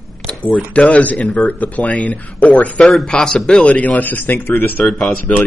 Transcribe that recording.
Or does invert the plane, or third possibility, and let's just think through this third possibility.